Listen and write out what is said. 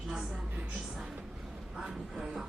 Następny przystanek Armii Krajowej.